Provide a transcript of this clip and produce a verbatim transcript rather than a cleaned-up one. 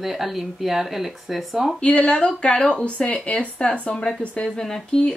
A limpiar el exceso. Y del lado caro usé esta sombra que ustedes ven aquí.